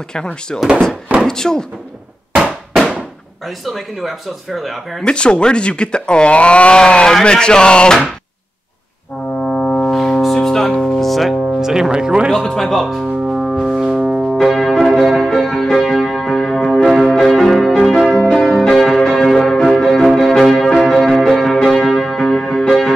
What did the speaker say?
The counter still. I can see. Mitchell! Are they still making new episodes of Fairly OddParents? Mitchell, where did you get that? Oh, Mitchell! Soup's done. Is that your microwave? Nope, it's my boat.